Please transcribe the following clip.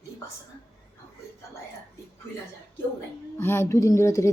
Lip আছে না, আমাকে এই তলায় লিপ খুইলা যায়, কেউ নাই। হ্যাঁ, দুদিন ধরে।